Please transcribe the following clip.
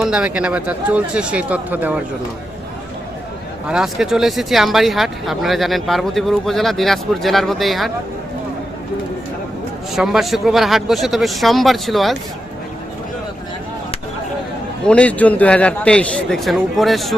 দামে কেনাবেচা চলছে সেই তথ্য দেওয়ার জন্য। আর আজকে চলে এসেছি আমবাড়ি হাট। আপনারা জানেন পার্বতীপুর উপজেলা, দিনাজপুর জেলার মধ্যে এই হাট। সোমবার শুক্রবার হাট বসে, তবে সোমবার ছিল আজ 19 জুন 2023। দেখছেন উপরে।